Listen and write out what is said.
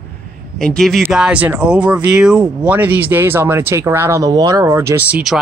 and give you guys an overview. One of these days, I'm going to take her out on the water or just sea try.